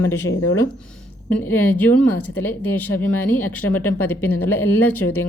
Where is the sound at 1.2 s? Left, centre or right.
Centre.